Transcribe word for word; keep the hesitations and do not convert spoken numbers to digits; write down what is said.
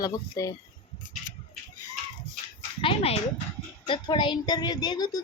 बघतोय. हाय मायरू, तर थोडा इंटरव्ह्यू दे ग तू.